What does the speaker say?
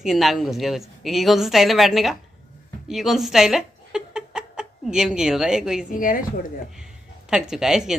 इसके नाक में घुस गया कुछ। ये कौन सा स्टाइल है बैठने का? ये कौन सा स्टाइल है? गेम खेल रहा है कोई। ये कह रहे छोड़ दे, थक चुका है इसके।